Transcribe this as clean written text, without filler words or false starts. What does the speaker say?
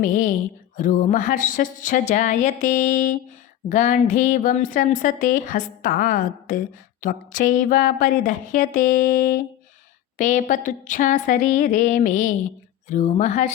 మే రోమహర్షశ్చ జాయతే. గాండీవం స్రంసతే హస్తాత్ త్వక్చైవ పరిదహ్యతే. పేపతుచ్ఛా శరీరే మే.